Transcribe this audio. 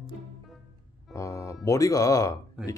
아, 머리가 네.